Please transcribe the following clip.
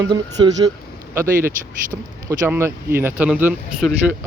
Tanıdığım sürücü adayıyla çıkmıştım. Hocamla yine tanıdığım sürücü.